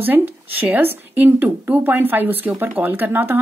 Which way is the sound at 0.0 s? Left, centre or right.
Right.